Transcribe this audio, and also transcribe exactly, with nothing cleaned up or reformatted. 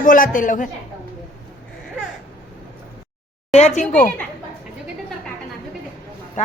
બોલા તે લો એ ચિંકુ.